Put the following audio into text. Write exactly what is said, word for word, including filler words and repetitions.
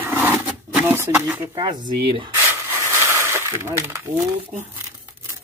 Nossa dica caseira. Mais um pouco.